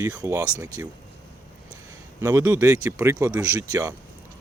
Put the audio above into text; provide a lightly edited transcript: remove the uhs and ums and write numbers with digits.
Власників. Наведу деякі приклади з життя.